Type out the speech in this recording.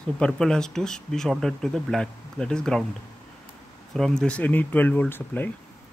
So purple has to be shorted to the black, that is ground, from this any 12 volt supply.